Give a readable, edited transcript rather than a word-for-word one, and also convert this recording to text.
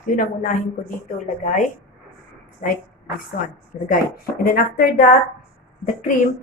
Yun ang unahin ko dito lagay. Like this one. Lagay. And then after that, the cream.